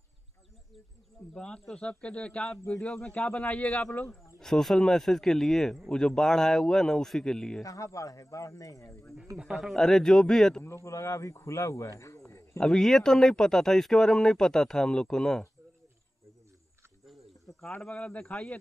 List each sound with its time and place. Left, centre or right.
1.3 s speech: centre
4.4 s speech: centre
7.6 s speech: left
9.4 s speech: centre
9.8 s speech: centre
10.6 s speech: left
12.5 s speech: centre
17.0 s cricket: centre
17.6 s speech: centre